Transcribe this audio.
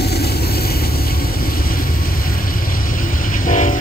(no speech)